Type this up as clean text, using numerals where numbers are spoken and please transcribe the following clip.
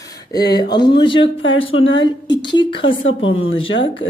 Alınacak personel 2 kasap alınacak.